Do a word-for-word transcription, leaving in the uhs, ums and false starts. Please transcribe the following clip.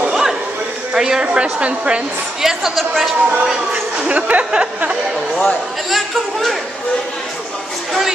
What? Are you a freshman prince? Yes, I'm the freshman prince. What? And look, come here.